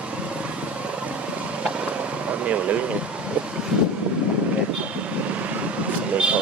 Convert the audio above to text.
អត់មានមនុស្សទេលេខ។